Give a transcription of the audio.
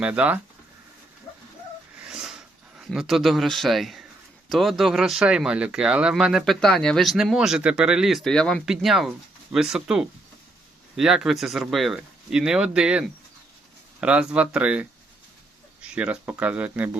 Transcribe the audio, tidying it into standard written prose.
Да? Ну то до грошей. То до грошей, малюки, але в мене питання, ви ж не можете перелізти, я вам підняв висоту. Як ви це зробили? І не один. Раз, два, три. Ще раз показувати не буду.